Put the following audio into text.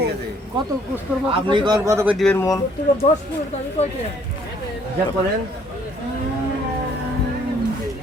কত গোস্তর? আপনি কোন কত করে দিবেন মন? তোমার 10 ফুট আমি কয়টা? হিসাব করেন।